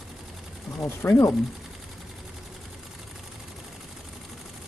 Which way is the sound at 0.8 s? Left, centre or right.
Left.